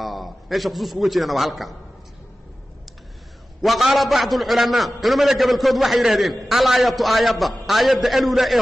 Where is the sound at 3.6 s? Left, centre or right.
Centre.